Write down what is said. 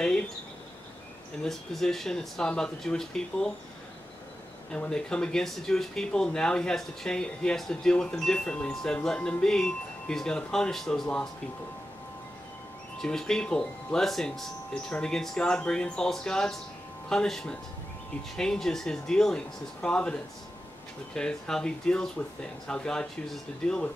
Saved. In this position, it's talking about the Jewish people. And when they come against the Jewish people, now he has to change. He has to deal with them differently. Instead of letting them be, he's going to punish those lost people. Jewish people, blessings. They turn against God, bring in false gods, punishment. He changes his dealings, his providence. Okay, it's how he deals with things, how God chooses to deal with